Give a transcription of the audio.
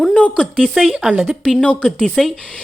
முன்னோக்கு திசை அல்லது பின்னோக்கு திசை.